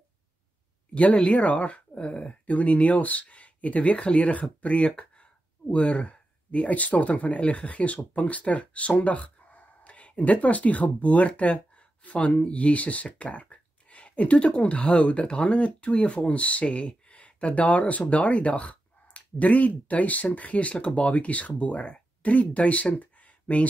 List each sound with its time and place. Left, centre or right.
0.9 s speech: left